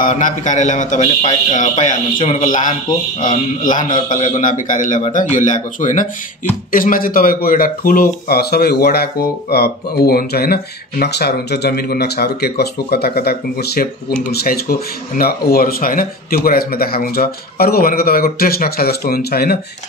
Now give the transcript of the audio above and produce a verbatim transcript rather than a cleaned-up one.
नापी कार्यालयमा तपाईँले पाइ पाइहाल्नुहुन्छ। भनेको लाहानको लाहान नगरपालिकाको नापी कार्यालयबाट यो ल्याएको छु होइन। यसमा चाहिँ तपाईँको एउटा ठुलो सबै वडाको ऊ हुन्छ होइन, नक्साहरू हुन्छ, जमिनको नक्साहरू के कस्तो कता कता कुन कुन सेपको कुन कुन साइजको न ऊहरू छ होइन, त्यो कुरा यसमा देखाएको हुन्छ। अर्को भनेको तपाईँको ट्रेस नक्सा जस्तो हुन्छ होइन।